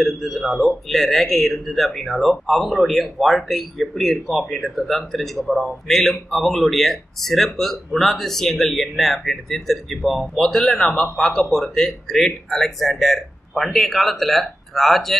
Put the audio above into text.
இருந்ததுனாலோ இல்ல ரேகை இருந்தது அப்படின்னாலோ அவங்களுடைய வாழ்க்கை எப்படி இருக்கும் அப்படின்றத தான் தெரிஞ்சுக்க போறோம். மேலும் அவங்களுடைய சிறப்பு குணாதிசயங்கள் என்ன அப்படின்றதையும் தெரிஞ்சுப்போம். முதல்ல நாம பார்க்க போறது கிரேட் அலெக்சாண்டர். பண்டைய காலத்துல ராஜ